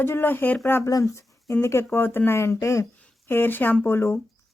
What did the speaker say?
రోజుల్లో hair problems ఎందుకు ఎక్కువ అవుతున్నాయంటే హెయిర్ షాంపూలు,